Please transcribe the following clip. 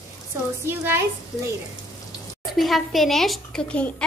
So see you guys later. We have finished cooking.